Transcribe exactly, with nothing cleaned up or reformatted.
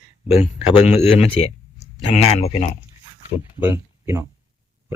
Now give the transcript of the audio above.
เบิ่งถ้าเบิ่งมืออื่นมันสิ ทำงานบ่พี่น้อง เบิ่งพี่น้อง